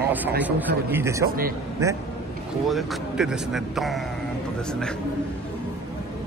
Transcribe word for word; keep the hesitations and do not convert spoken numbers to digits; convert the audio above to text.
そうそうそう、いいでしょ。ね、ここで食ってですね、ドーンとですね。